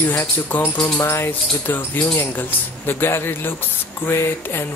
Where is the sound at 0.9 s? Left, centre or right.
Left.